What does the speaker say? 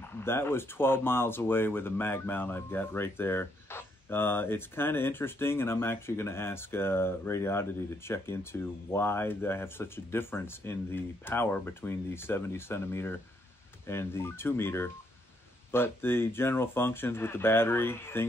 That was 12 miles away with a mag mount I've got right there. It's kind of interesting, and I'm actually going to ask Radioddity to check into why I have such a difference in the power between the 70 centimeter and the 2 meter. But the general functions with the battery,